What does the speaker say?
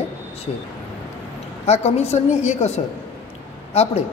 છે. આ કમિશનની એક અસર આપણે.